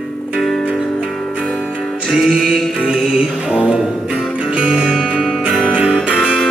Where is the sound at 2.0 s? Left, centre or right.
Centre.